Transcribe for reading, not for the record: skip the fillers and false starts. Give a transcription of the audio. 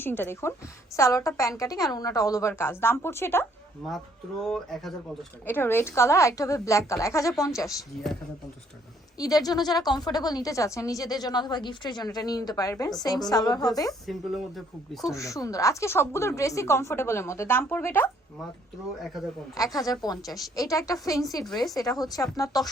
ফিনিশিংটা দেখুন, সালোয়ারটা প্যান কাটিং আর ওনাটা অল ওভার কাজ। দাম পড়ছে এটা মাত্র 1050 টাকা। এটা রেড কালার, একটা হবে ব্ল্যাক কালার, 1050। জি, 1050 টাকা। ঈদের জন্য যারা কমফোর্টেবল নিতে চাচ্ছেন, নিজেদের জন্য অথবা গিফটের জন্য, এটা নিয়ে নিতে পারবেন। সেম সালোয়ার হবে। সিম্পলের মধ্যে খুব খুব সুন্দর। আজকে সবগুলো ড্রেসই কমফোর্টেবলের মধ্যে। দাম পড়বে এটা মাত্র 1050। 1050। এটা একটা ফেন্সি ড্রেস, এটা হচ্ছে আপনার।